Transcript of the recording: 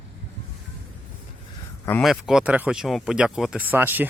А ми вкотре хочемо подякувати Саші.